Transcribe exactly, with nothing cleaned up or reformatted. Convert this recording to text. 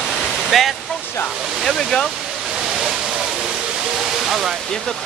Bass Pro Shop. There we go. All right, there's a